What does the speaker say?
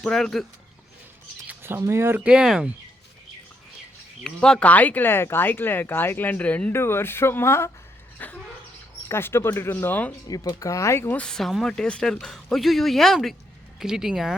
சூப்பராக இருக்குது, செம்மையாக இருக்கே. அப்பா காய்க்கல காய்க்கல காய்க்கலன்னு 2 வருஷமாக கஷ்டப்பட்டுட்டு இருந்தோம். இப்போ காய்க்கவும் செம்ம டேஸ்ட்டாக இருக்குது. ஐயோ, ஏன் அப்படி கிள்ளிட்டீங்க?